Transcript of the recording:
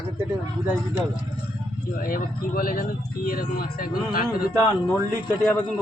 কেটে বিদায় দিতে হবে। এবার কি বলে জানো কি এরকম আছে একদম? বিতান নড়লি কেটে যাবে কিন্তু।